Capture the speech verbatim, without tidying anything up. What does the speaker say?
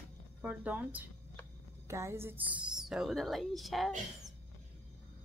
For don't. Guys, it's so delicious.